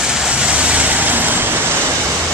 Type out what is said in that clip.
(no speech)